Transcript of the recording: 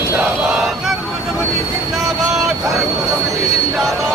കർമ്മസമിതി സിന്ദാബാദ്.